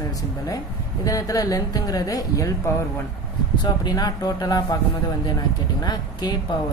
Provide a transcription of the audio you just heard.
Simple. இதே நேரத்தில் லென்த்துங்கிறது L power 1. So அப்படின்னா டோட்டலாக பார்க்கும்போது வந்து என்ன கேட்டிங்கன்னா கே பவர்.